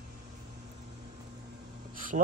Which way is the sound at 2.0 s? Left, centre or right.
Right.